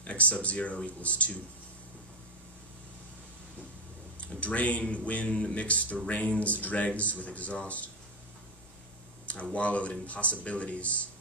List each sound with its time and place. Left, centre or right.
0.0 s speech: left
4.4 s speech: left
9.2 s speech: left